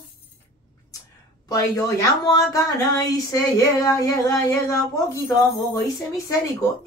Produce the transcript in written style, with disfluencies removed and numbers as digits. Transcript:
Pues yo llamo a Cana y se llega, llega, llega poquito a poco. Hice misericordia.